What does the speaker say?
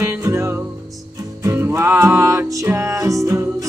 Windows and watch as those.